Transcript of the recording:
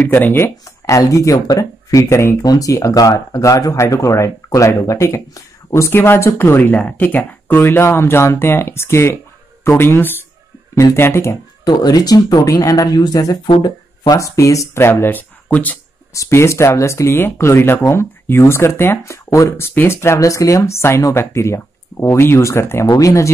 करेंगे एल्गी के ऊपर फीड करेंगे, कौन सी, अगार, अगार जो हाइड्रोक्लोराइड कोलाइड होगा, ठीक है। उसके बाद जो क्लोरिला है, ठीक है, क्लोरिला हम जानते हैं इसके प्रोटीन्स मिलते हैं, ठीक है। तो rich in protein and are used as a food for space travellers. कुछ स्पेस ट्रैवलर्स के लिए क्लोरिला को हम यूज करते हैं, और स्पेस ट्रैवलर्स के लिए हम साइनोबैक्टीरिया वो भी यूज करते हैं, वो भी एनर्जी।